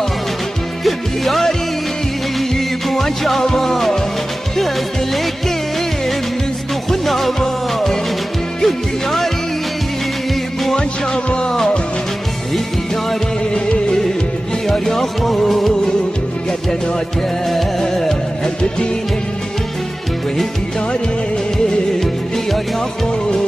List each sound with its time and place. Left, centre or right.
0.8 s music: centre
2.5 s music: centre
6.9 s music: centre
10.8 s music: left
13.7 s music: centre
14.7 s music: centre
17.5 s music: centre